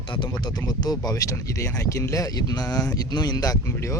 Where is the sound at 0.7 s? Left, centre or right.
Left.